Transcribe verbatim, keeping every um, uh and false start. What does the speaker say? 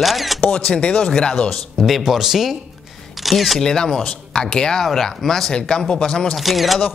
ochenta y dos grados de por sí, y si le damos a que abra más el campo pasamos a cien grados.